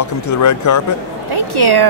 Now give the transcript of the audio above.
Welcome to the red carpet. Thank you.